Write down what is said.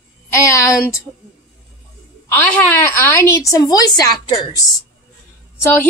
And I need some voice actors. So